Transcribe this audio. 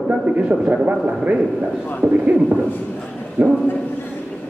Importante que es observar las reglas, por ejemplo, ¿no?